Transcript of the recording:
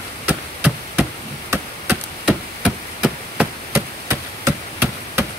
(no speech)